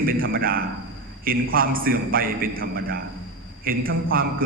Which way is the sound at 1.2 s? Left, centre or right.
Right.